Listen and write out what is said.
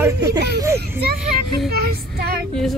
Just let the car start. Yes.